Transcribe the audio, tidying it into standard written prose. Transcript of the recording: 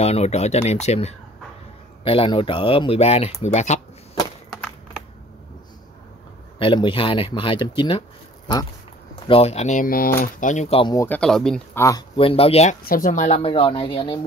Nồi trở cho anh em xem này. Đây là nồi trở 13 này, 13 thấp. Đây là 12 này, mà 2.9 đó. Đó. Rồi anh em có nhu cầu mua các cái loại pin, à quên báo giá Samsung 25R này thì anh em.